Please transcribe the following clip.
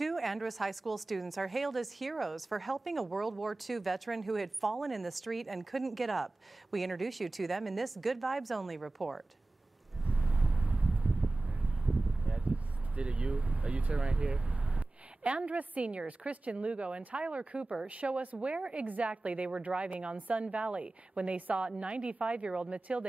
Two Andress High School students are hailed as heroes for helping a World War II veteran who had fallen in the street and couldn't get up. We introduce you to them in this Good Vibes Only report. Yeah, I just did a U-turn right here. Andress seniors Christian Lugo and Tyler Cooper show us where exactly they were driving on Sun Valley when they saw 95-year-old Matilde.